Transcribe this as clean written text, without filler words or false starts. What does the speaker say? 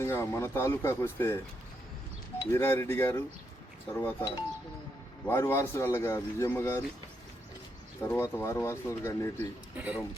మన తాలూకాకు వస్తే వీరారెడ్డి గారు, తర్వాత వారి వారసురాలుగా విజయమ్మ గారు, తర్వాత వారి వారసులుగా నేటి తరం.